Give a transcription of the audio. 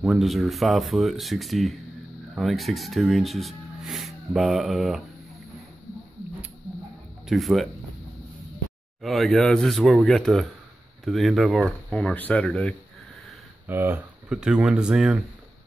Windows are 5 foot 60, I think 62 inches by 2 foot. All right, guys, this is where we got to the end of on our Saturday. Put two windows in.